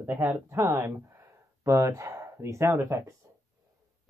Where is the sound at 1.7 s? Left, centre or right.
Right.